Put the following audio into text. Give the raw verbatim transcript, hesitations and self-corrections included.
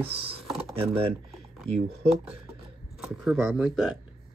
And then you hook the crib on like that.